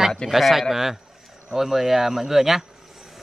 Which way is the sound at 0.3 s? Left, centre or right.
Centre.